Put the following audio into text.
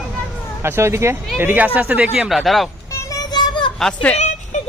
আসো এদিকে, এদিকে আস্তে আস্তে দেখি আমরা, দাঁড়াও আস্তে।